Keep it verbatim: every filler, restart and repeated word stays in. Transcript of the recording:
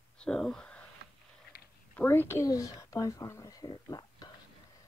So, Brick is by far my favorite map.